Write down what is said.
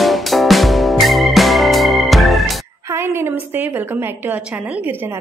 Hi అండి, నమస్తే. Welcome back to our channel Girijana.